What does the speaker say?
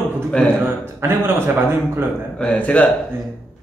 보드콜 아내분하고 잘 맞는 컬러였나요? 네, 제가 네.